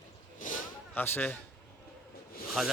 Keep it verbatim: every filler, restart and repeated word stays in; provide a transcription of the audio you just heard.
আসে। হাজার।